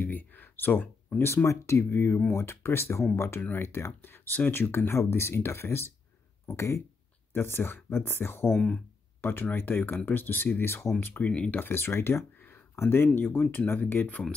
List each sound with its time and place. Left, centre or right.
0.0 s a sound: left
1.2 s speech: left
1.9 s speech: left
3.3 s speech: left
3.6 s speech: left
6.4 s speech: left
7.3 s speech: left
9.9 s speech: left
11.0 s speech: left
11.2 s speech: left
11.6 s speech: left
12.4 s a sound: left
12.7 s speech: left